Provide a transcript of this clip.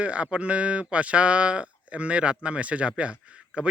આપણને પાછા એમને રાતના મેસેજ આપ્યા કે ભાઈ.